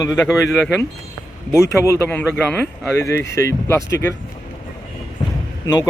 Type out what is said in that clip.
দেখাবো, এই যে দেখেন বৈঠা বলতাম আমরা গ্রামে, আর এই যে সেই প্লাস্টিকের নৌকা।